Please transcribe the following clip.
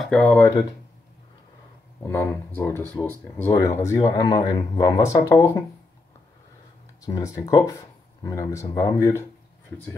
Gearbeitet und dann sollte es losgehen. So, den Rasierer einmal in warmem Wasser tauchen, zumindest den Kopf, damit er ein bisschen warm wird. Fühlt sich